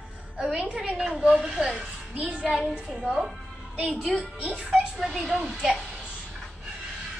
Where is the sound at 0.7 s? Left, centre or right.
Centre.